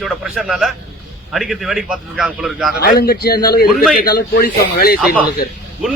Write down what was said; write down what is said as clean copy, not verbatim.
பிரஷர்னால அடிக்கிறது வேடிக்கை பார்த்துட்டு இருக்காங்க போல இருக்கு. ஆளுங்கட்சியா இருந்தாலும் எதிர்க்கட்சியா இருந்தாலும் போலீஸ் அவங்க வேலையை செய்யணும் சார்.